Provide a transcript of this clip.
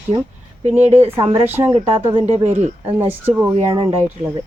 പിന്നീട് സംരക്ഷണം കിട്ടാത്തതിന്റെ പേരിൽ അത് നശിച്ചു പോവുകയാണ് ഉണ്ടായിട്ടുള്ളത്.